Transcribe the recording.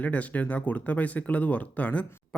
Taste ആയിരുന്നു. ആ കൊടുത്ത പൈസക്കുള്ളത് വർത്താണ്.